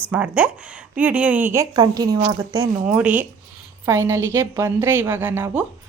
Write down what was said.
ಮಾಡಿದೆ. ವಿಡಿಯೋ ಹೀಗೆ ಕಂಟಿನ್ಯೂ ಆಗುತ್ತೆ ನೋಡಿ. ಫೈನಲಿಗೆ ಬಂದರೆ ಇವಾಗ ನಾವು.